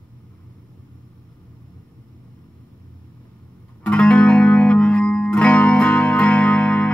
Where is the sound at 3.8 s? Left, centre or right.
Left.